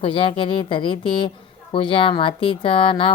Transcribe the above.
पूजा केली तरी ती पूजा मातीच न.